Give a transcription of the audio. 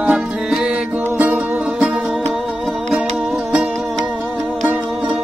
Radhe গো।